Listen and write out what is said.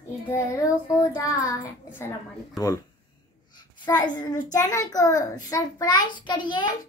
इधर खुदा है। अस्सलाम वालेकुम। बोल। चैनल को सब्सक्राइब करिए।